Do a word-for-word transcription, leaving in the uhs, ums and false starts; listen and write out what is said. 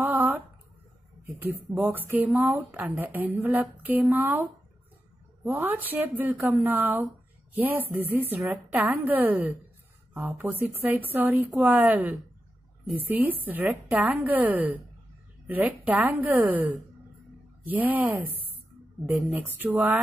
What? A gift box came out and an envelope came out. What shape will come now? Yes, this is rectangle. Opposite sides are equal. This is rectangle. Rectangle. Yes. Then next one.